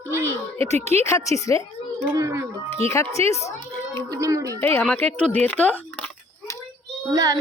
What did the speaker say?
এ তুই কি খাচ্ছিস রে? কি খাচ্ছিস? এই আমাকে একটু দে তো। না।